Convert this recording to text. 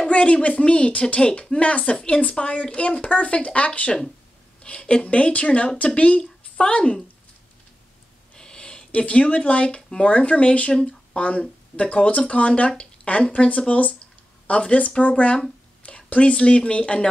Ready with me to take massive, inspired, imperfect action. It may turn out to be fun. If you would like more information on the codes of conduct and principles of this program, please leave me a note.